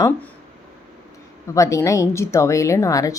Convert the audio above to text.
இப்போ பார்த்திங்கன்னா இஞ்சி துவையல் நான் அரைச்சி.